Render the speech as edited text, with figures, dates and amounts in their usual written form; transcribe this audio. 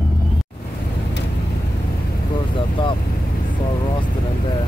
Of course, the top so rusted in there.